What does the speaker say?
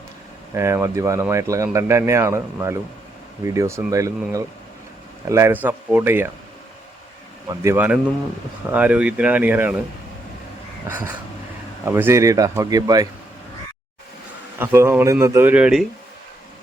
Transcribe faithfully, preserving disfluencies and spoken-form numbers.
ഏഹ് മദ്യപാനമായിട്ടുള്ള content തന്നെയാണ്. എന്നാലും videos എന്തായാലും നിങ്ങൾ എല്ലാവരും സപ്പോർട്ട് ചെയ്യാം. മദ്യപാനമൊന്നും ആരോഗ്യത്തിന് ഹാനികരമാണ്. അപ്പോൾ ശരി കേട്ടാ, ഓക്കെ, ബൈ. അപ്പോൾ നമ്മൾ ഇന്നത്തെ പരിപാടി.